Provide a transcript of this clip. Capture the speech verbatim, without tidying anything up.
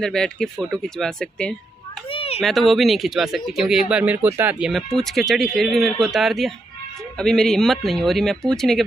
अंदर बैठ के फ़ोटो खिंचवा सकते हैं। मैं तो वो भी नहीं खिंचवा सकती क्योंकि एक बार मेरे को उतार दिया, मैं पूछ के चढ़ी फिर भी मेरे को उतार दिया। अभी मेरी हिम्मत नहीं हो रही, मैं पूछने के।